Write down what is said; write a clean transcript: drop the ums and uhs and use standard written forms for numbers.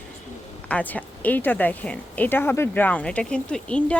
আচ্ছা, এইটা দেখেন, এটা হবে গ্রাউন্ড, এটা কিন্তু ইন্ডিয়ান।